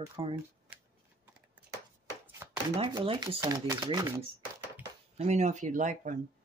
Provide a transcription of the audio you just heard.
Capricorn. You might relate to some of these readings. Let me know if you'd like one.